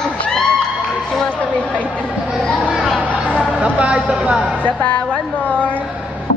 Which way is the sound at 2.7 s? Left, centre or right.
Centre.